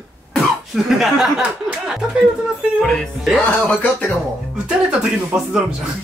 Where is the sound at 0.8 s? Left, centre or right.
Centre.